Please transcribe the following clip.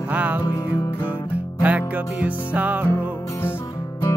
How you could pack up your sorrows.